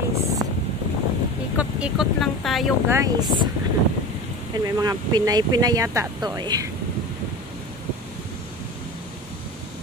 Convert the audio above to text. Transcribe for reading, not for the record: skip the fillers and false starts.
Ikot-ikot lang tayo, guys. Yan, may mga Pinay-Pinay yata to eh.